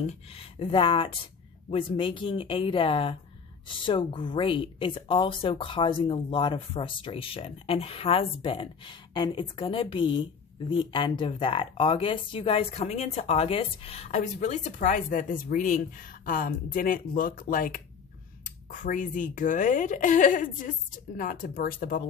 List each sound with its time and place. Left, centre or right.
0.0 s speech: left